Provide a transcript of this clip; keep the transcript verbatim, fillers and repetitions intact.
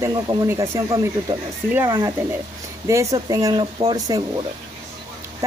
Tengo comunicación con mi tutor. No, sí la van a tener. De eso ténganlo por seguro.